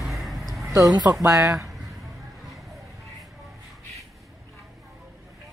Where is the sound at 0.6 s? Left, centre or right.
Right.